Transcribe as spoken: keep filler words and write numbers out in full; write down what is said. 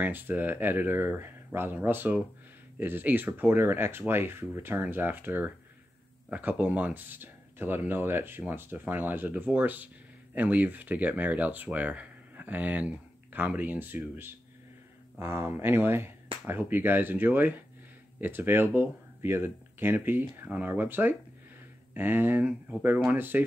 The editor, Rosalind Russell, is his ace reporter and ex-wife who returns after a couple of months to let him know that she wants to finalize a divorce and leave to get married elsewhere. And comedy ensues. Um, anyway, I hope you guys enjoy. It's available via the Kanopy on our website, and hope everyone is safe.